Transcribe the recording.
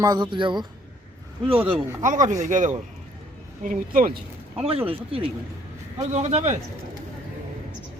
মাছ ধরতে যাবো। বুঝলো কথা বলবো। আমার কাছে নেই, দেখো, তুমি মিথ্যে বলছি। আমার কাছে নেই, সত্যি নেই। আরে তোমাকে যাবে।